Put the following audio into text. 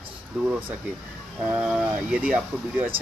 दूर हो सके। यदि आपको वीडियो अच्छा।